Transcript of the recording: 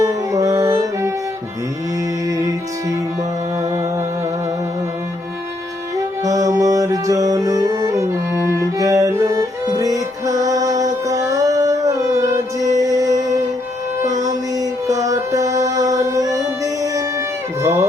তোমায় দিয়েছি মা। আমার জনম গেল বৃথা কাজে, আমি কাটানো দিন।